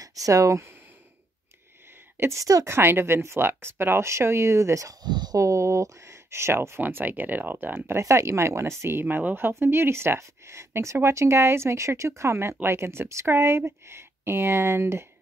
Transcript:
So it's still kind of in flux, but I'll show you this whole shelf once I get it all done. But I thought you might want to see my little health and beauty stuff. Thanks for watching, guys. Make sure to comment, like, and subscribe. And